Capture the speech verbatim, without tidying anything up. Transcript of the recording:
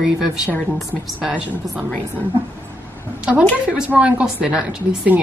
Of Sheridan Smith's version for some reason. I wonder if it was Ryan Gosling actually singing.